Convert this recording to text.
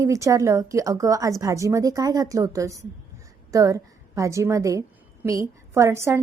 विचारलं की अगं, आज भाजीमध्ये काय घातलं होतंस? तर भाजीमध्ये मी फरसाण.